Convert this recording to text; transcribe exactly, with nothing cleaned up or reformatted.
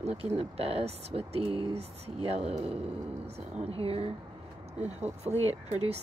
Looking the best with these yellows on here, and hopefully it produces.